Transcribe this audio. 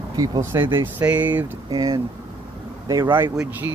People say they saved and they right with Jesus.